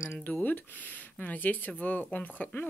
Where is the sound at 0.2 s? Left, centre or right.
Left.